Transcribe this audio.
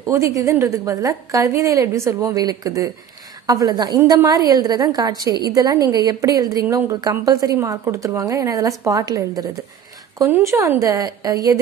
உதிக்குதுன்றதுக்கு பதிலாக கவிதையில் எப்படி சொல்லுவோம், வெளுக்குது, அவ்வளோதான். இந்த மாதிரி எழுதுறதான் காட்சி. இதெல்லாம் நீங்கள் எப்படி எழுதுறீங்களோ உங்களுக்கு கம்பல்சரி மார்க் கொடுத்துருவாங்க. ஏன்னா இதெல்லாம் ஸ்பாட்டில் எழுதுறது. கொஞ்சம் அந்த எது.